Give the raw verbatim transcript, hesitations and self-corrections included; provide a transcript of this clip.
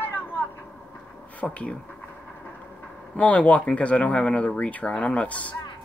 Fuck you. I'm only walking because I don't have another retry, and I'm not...